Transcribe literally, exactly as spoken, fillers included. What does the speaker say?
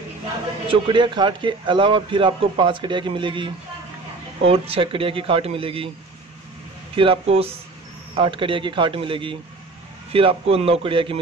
चौकड़िया खाट के अलावा फिर आपको पाँच कड़िया की मिलेगी और छः कड़िया की खाट मिलेगी, फिर आपको आठ कड़िया की खाट मिलेगी, फिर आपको नौ कड़िया की।